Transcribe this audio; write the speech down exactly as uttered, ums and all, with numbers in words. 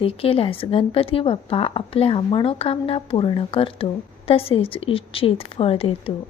केल्यास गणपती बाप्पा आपल्या मनोकामना पूर्ण करतो, तसेच इच्छित फळ देतो.